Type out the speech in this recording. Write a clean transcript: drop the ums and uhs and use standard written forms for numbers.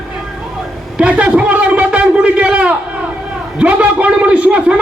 त्याच्यासमोर जर मतदान कुणी केलं, जो जो कोणी म्हणून शिवसेना.